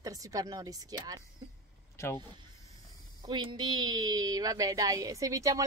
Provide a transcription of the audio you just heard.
Per non rischiare. Ciao. Quindi, vabbè, dai, se evitiamo.